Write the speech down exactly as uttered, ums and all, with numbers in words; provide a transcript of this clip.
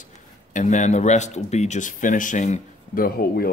And then the rest will be just finishing the whole wheel.